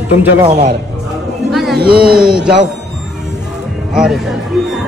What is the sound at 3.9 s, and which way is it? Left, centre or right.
Speech, centre.